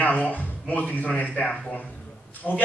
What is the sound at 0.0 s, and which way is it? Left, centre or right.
Speech, left.